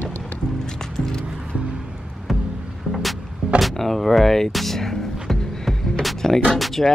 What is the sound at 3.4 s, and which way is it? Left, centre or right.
Door, centre.